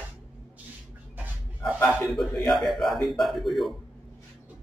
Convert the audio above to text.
A partir do botão em aberto, eu vi partir pro jogo.